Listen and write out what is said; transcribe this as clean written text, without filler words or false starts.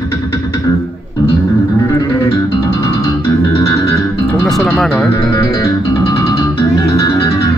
Con una sola mano, ¿eh?